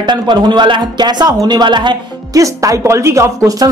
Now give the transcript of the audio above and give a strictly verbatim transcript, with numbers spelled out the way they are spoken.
Pattern पर होने वाला है, कैसा होने वाला है, किस typology of question.